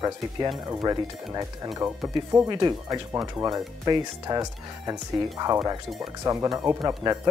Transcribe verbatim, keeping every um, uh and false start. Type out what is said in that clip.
Express V P N ready to connect and go. But before we do, I just wanted to run a base test and see how it actually works. So I'm gonna open up Net.